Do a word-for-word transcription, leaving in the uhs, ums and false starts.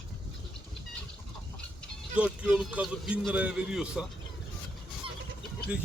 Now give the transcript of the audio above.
dört kiloluk kazı bin liraya veriyorsa.